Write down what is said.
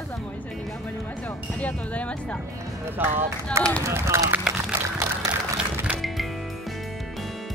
皆さんも一緒に頑張りましょう。ありがとうございました。